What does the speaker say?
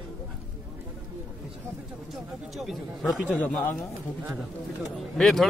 थोड़ा पीछे जाओ, मैं आ गया, थोड़ा पीछे जाओ। मैं थोड़ा।